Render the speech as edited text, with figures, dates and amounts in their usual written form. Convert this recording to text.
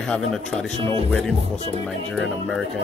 Having a traditional wedding for some Nigerian Americans.